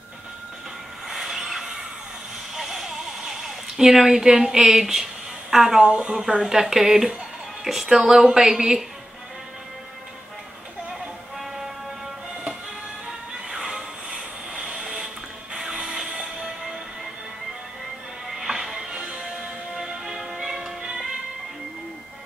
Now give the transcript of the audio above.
You know, you didn't age at all over a decade. You're still a little baby.